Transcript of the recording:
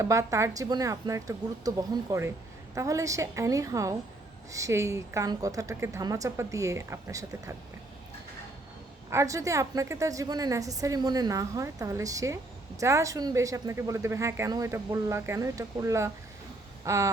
বা তার জীবনে আপনার একটা গুরুত্ব বহন করে, তাহলে সে অ্যানিহাও সেই কান কথাটাকে ধামাচাপা দিয়ে আপনার সাথে থাকবে। আর যদি আপনাকে তার জীবনে নেসেসারি মনে না হয়, তাহলে সে যা শুনবে সে আপনাকে বলে দেবে, হ্যাঁ কেন এটা বললা, কেন এটা করলা।